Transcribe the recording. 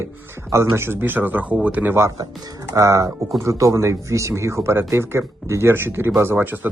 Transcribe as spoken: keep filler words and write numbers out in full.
Але на щось більше розраховувати не варто. Е, укомплектований вісім гіг оперативки, D D R чотири базова частота.